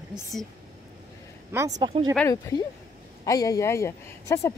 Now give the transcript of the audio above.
Ici. Mince, par contre, j'ai pas le prix. Aïe, aïe, aïe. Ça peut